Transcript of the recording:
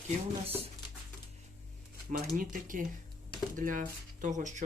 Такі у нас магнітики для того, щоб.